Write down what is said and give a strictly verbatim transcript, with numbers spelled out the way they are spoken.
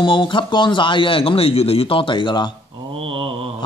冇吸乾晒嘅，咁你越嚟越多地㗎啦。哦哦哦。